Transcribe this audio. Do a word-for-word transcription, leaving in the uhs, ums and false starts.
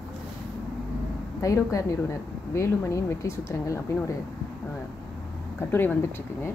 தைரோகேர் நிறுவனர் வேலுமணியின் வெற்றி சூத்திரங்கள் அப்படின்னு ஒரு கட்டுரை வந்துட்டுருக்குங்க.